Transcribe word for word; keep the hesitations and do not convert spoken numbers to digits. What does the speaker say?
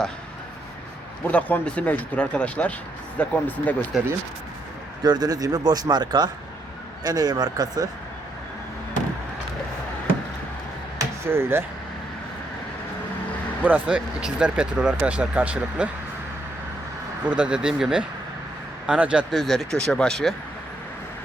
Burada kombisi mevcuttur arkadaşlar. Size kombisini de göstereyim. Gördüğünüz gibi Bosch marka. En iyi markası. Şöyle. Burası İkizler Petrol arkadaşlar, karşılıklı. Burada dediğim gibi ana cadde üzeri köşe başı.